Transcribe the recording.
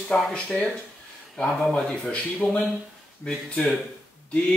Dargestellt. Da haben wir mal die Verschiebungen mit D.